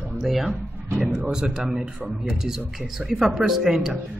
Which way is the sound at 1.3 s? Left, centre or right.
Centre.